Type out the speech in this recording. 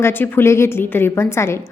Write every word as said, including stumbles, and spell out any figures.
रंगाची फुले घेतली तरी पण चालेल.